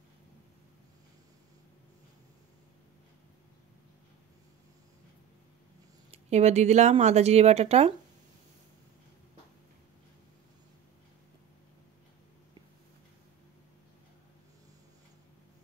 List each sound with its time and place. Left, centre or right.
6.1 s speech: right